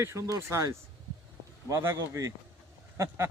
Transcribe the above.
সুন্দর সাইজ বাঁধাকপি।